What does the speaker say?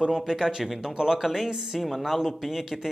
por um aplicativo. Então coloca lá em cima na lupinha que tem